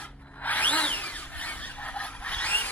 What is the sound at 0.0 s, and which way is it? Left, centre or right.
Tools, left.